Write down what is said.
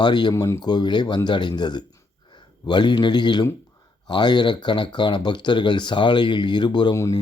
மாரியம்மன் கோவிலை வந்தடைந்தது. வழிநெடுகிலும் ஆயிரக்கணக்கான பக்தர்கள் சாலையில் இருபுறமும்.